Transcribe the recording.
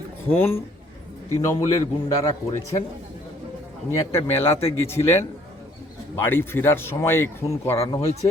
খুন তৃণমূলের গুন্ডারা করেছেন। উনি একটা মেলাতে গেছিলেন, বাড়ি ফেরার সময় এই খুন করানো হয়েছে।